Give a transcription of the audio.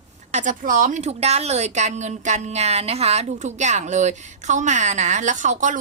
อาจจะพร้อมในทุกด้านเลยการเงินการงานนะคะ ทุกๆอย่างเลยเข้ามานะ แล้วเขาก็รู้